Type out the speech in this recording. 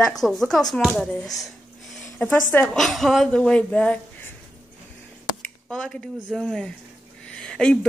That close. Look how small that is. If I step all the way back, all I could do is zoom in. And you